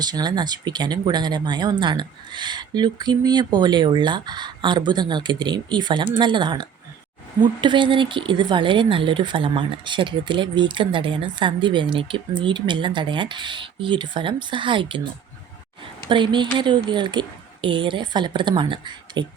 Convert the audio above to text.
കോശങ്ങളെ നശിപ്പിക്കാനും ഗുണകരമായ ഒന്നാണ്. ലുക്കീമിയ പോലെയുള്ള അർബുദങ്ങൾക്കെതിരെയും ഈ ഫലം നല്ലതാണ്. മുട്ടുവേദനയ്ക്ക് ഇത് വളരെ നല്ലൊരു ഫലമാണ്. ശരീരത്തിലെ വീക്കം തടയാനും സന്ധിവേദനയ്ക്കും നീരുമെല്ലാം തടയാൻ ഈ ഒരു ഫലം സഹായിക്കുന്നു. പ്രമേഹ രോഗികൾക്ക് ഏറെ ഫലപ്രദമാണ്.